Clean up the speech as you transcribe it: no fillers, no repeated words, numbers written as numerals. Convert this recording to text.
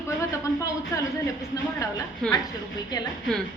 रुपये होता, पण पाऊस चालू झाल्यापासून वाढवला, 800 रुपये केला.